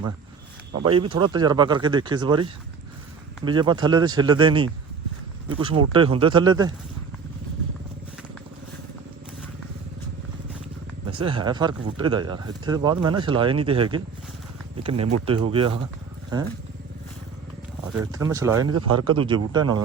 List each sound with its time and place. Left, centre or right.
0.7 s speech: centre
11.0 s speech: centre
18.0 s speech: centre
18.6 s speech: right
19.0 s speech: centre